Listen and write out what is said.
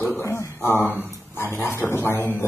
Absolutely. I mean, after playing